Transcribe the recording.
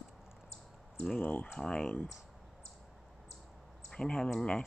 Little pines can have a nest.